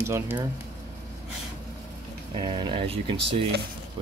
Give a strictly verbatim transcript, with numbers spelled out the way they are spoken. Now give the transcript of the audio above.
On here, and as you can see,